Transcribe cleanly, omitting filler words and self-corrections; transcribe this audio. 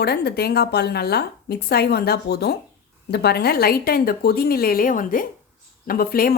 இந்த தேங்காய் பால் நல்லா மிக்ஸ் ஆகி வந்தால் போதும். இந்த பாருங்கள், லைட்டாக இந்த கொதி நிலையிலே வந்து நம்ம ஃப்ளேம்